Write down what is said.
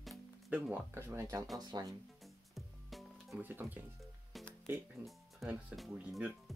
De moi quand je me réincarne en slime. Oui, c'est le tome 15. Et je n'ai pas ce beau limite.